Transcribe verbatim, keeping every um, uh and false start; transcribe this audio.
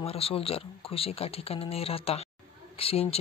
हमारा सोल्जर खुशी का ठिकाना नहीं रहता। सीन।